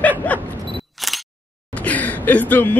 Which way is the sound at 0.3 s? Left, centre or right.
Left.